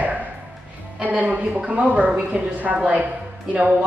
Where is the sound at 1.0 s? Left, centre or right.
Right.